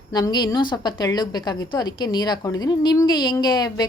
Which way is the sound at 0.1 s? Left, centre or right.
Centre.